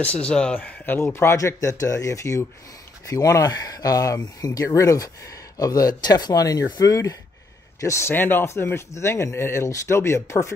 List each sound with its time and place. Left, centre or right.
0.0 s speech: centre
0.8 s speech: left
8.1 s speech: left